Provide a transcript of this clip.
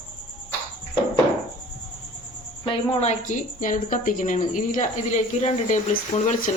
Flame ഓണാക്കി ഞാനിത് കത്തിക്കണേണ്. ഇനി ഇതിലേക്ക് 2 ടേബിൾ സ്പൂൺ വെളിച്ചെണ്ണ.